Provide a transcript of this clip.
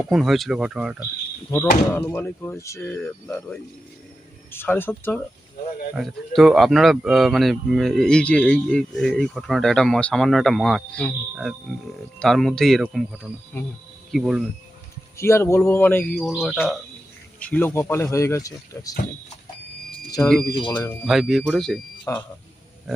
কখন হয়েছিল ঘটনাটা? ঘটনা আনুমানিক হয়েছে আপনার ওই 7:30। আচ্ছা, তো আপনারা মানে এই যে এই এই এই ঘটনাটা, একটা সামান্য একটা মাছ, তার মধ্যেই এরকম ঘটনা, কি বলবেন? কি আর বলবো, মানে কি বলবো, এটা ছিল কপালে, হয়ে গেছে একটা অ্যাক্সিডেন্ট, এছাড়া তো কিছু বলা যাবে না। ভাই বিয়ে করেছে? হ্যাঁ।